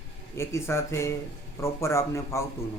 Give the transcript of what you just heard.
એકી સાથે પ્રોપર આપને ફાવતું ન.